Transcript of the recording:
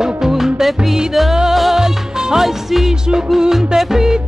Jucunte Fidel, ay sí, Jucunte Fidel.